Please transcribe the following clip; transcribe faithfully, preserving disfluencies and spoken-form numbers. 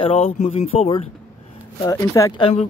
at all moving forward. Uh, in fact, I'm